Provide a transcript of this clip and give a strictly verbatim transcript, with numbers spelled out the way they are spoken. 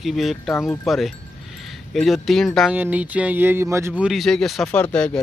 की भी एक टांग ऊपर है। ये जो तीन टांगें नीचे हैं ये भी मजबूरी से कि सफ़र तय कर।